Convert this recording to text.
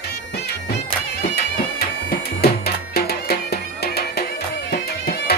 (no speech)